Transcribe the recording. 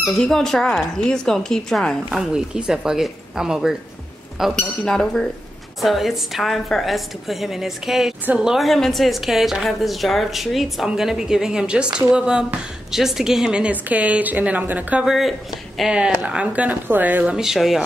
But he gonna try. He is gonna keep trying. I'm weak. He said, fuck it. I'm over it. Oh, nope, you're not over it. So it's time for us to put him in his cage. To lure him into his cage, I have this jar of treats. I'm gonna be giving him just two of them just to get him in his cage, and then I'm gonna cover it and I'm gonna play. Let me show y'all.